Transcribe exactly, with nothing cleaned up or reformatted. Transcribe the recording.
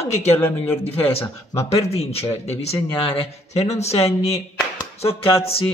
Anche chi ha la miglior difesa, ma per vincere devi segnare. Se non segni, so cazzi.